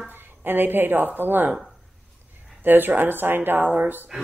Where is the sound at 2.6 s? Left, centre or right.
Right.